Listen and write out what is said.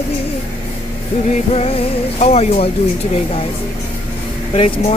To be praised. How are you all doing today, guys? But it's morning.